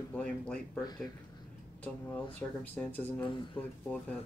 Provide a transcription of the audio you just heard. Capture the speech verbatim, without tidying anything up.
Blame late birthday on wild circumstances and unbelievable events.